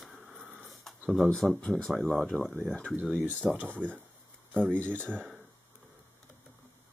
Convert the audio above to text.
Sometimes something slightly larger, like the tweezers I use to start off with, are easier to.